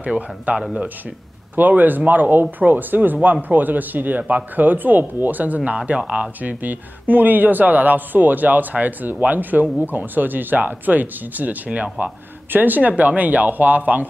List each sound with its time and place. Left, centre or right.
0.0 s speech: right
5.8 s speech: centre